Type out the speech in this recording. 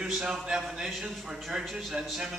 Self-definitions for churches and seminaries.